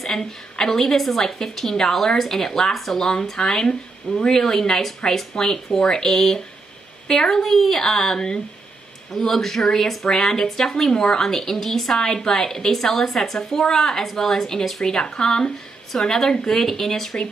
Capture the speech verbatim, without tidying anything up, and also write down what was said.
And I believe this is like fifteen dollars and it lasts a long time. Really nice price point for a fairly um, luxurious brand. It's definitely more on the indie side, but they sell this at Sephora as well as Innisfree dot com. So another good Innisfree